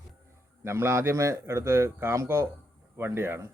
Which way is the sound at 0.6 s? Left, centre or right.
Right.